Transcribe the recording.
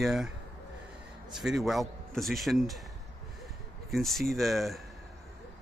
Here, it's very well positioned. You can see the